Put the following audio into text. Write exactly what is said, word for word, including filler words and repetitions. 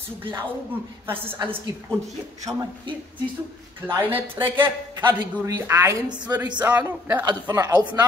Zu glauben, was es alles gibt. Und hier, schau mal, hier, siehst du, kleine Trecker, Kategorie eins, würde ich sagen, ne? Also von der Aufnahme.